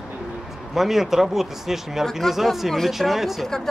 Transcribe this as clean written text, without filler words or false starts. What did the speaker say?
Момент работы с внешними организациями начинается.